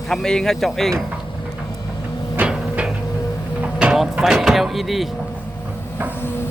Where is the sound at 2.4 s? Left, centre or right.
Right.